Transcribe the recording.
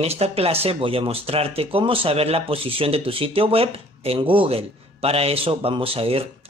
En esta clase voy a mostrarte cómo saber la posición de tu sitio web en Google. Para eso vamos a ir